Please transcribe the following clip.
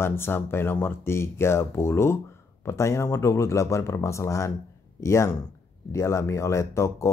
Sampai nomor 30. Pertanyaan nomor 28, permasalahan yang dialami oleh tokoh.